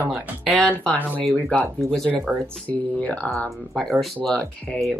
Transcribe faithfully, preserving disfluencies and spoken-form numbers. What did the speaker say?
Much. And finally, we've got The Wizard of Earthsea um, by Ursula K.